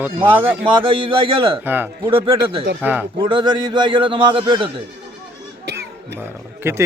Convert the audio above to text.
माग माग इजवाय गेलं, पुढं पेटत आहे. पुढं जर इजवाय गेलं तर मागं पेटत आहे. बरोबर. किती?